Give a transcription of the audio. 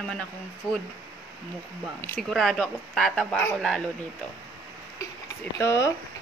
Naman akong food mukbang. Sigurado ako tataba ako lalo nito. So, ito.